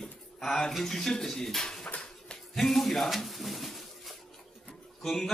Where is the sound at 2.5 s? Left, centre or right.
Centre.